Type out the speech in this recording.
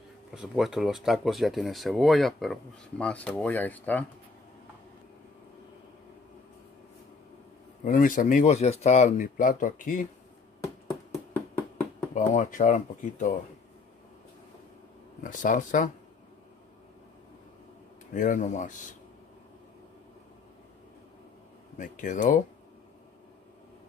Por supuesto, los tacos ya tienen cebolla, pero pues más cebolla ahí está. Bueno, mis amigos, ya está mi plato aquí. Vamos a echar un poquito la salsa. Mira nomás. Me quedó.